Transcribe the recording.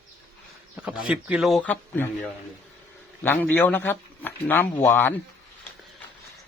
นะครับ10 กิโลครับ ลังเดียว ลังเดียวนะครับ น้ำหวาน